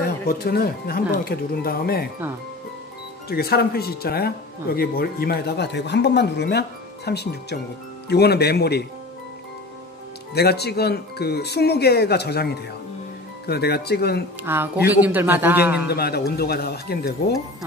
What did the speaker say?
버튼을 그냥 한번 이렇게 누른 다음에 저기 사람 표시 있잖아요. 여기 이마에다가 대고 한 번만 누르면 36.5. 이거는 메모리. 내가 찍은 그 20개가 저장이 돼요. 그래서 내가 찍은 아, 고객님들마다. 고객님들마다 온도가 다 확인되고.